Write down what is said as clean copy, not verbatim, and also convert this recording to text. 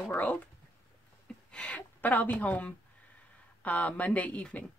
World. But I'll be home Monday evening.